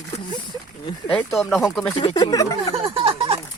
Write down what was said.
Ei to amna hongko mesi kecil.